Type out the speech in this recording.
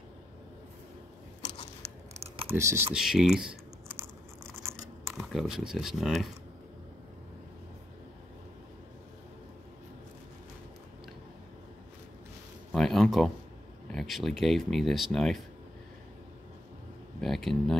This is the sheath that goes with this knife. My uncle actually gave me this knife back in